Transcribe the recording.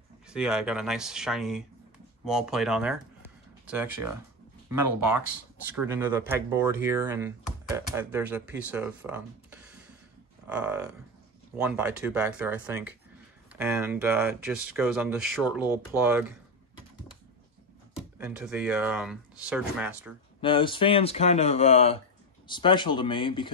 See, I got a nice shiny wall plate on there. It's actually a metal box screwed into the pegboard here, and there's a piece of 1x2 back there, I think, and just goes on this short little plug into the Surgemaster. Now this fan's kind of special to me